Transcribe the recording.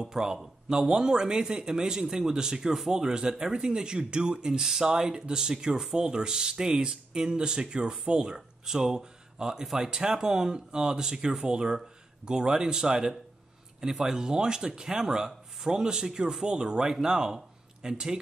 problem. Now, one more amazing thing with the secure folder is that everything that you do inside the secure folder stays in the secure folder. So if I tap on the secure folder, go right inside it, and if I launch the camera from the secure folder right now and take